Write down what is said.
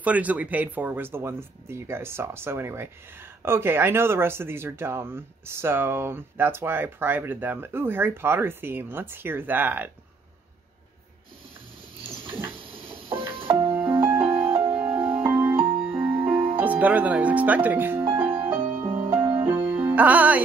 Footage that we paid for was the ones that you guys saw. So anyway, okay, I know the rest of these are dumb, so that's why I privated them. Ooh, Harry Potter theme. Let's hear that. That's better than I was expecting. Ah, you